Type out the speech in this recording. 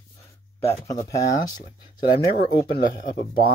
Back from the past. Like I said, I've never opened up a box.